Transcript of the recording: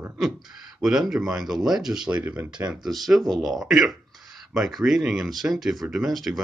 would undermine the legislative intent, the civil law, by creating an incentive for domestic